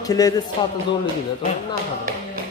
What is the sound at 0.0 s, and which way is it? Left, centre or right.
Speech, centre.